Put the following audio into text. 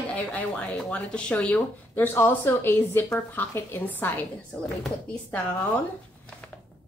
I wanted to show you. There's also a zipper pocket inside. So let me put these down.